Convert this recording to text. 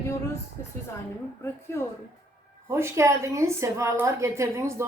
Diyoruz ve sözü anneme bırakıyorum. Hoş geldiniz, sefalar getirdiniz.